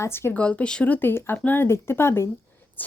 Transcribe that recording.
আজকের গল্পের শুরুতেই আপনারা দেখতে পাবেন।